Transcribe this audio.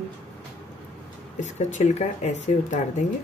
इसका छिलका ऐसे उतार देंगे।